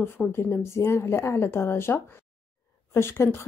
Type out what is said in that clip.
الفرن ديالنا مزيان على أعلى درجه. فاش كندخل.